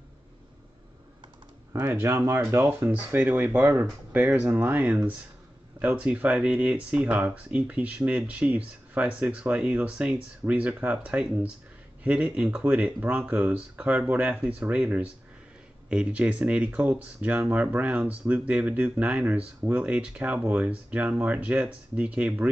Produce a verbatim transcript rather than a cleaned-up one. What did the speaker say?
All right, John Mart Dolphins, Fadeaway Barber, Bears and Lions, L T five eighty-eight Seahawks, E P Schmid Chiefs, five six Fly Eagle Saints, Reezer Cop Titans, Hit It and Quit It Broncos, Cardboard Athletes Raiders, eighty Jason eighty Colts, John Mart Browns, Luke David Duke Niners, Will H Cowboys, John Mart Jets, D K Bree.